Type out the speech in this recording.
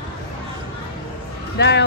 Daar.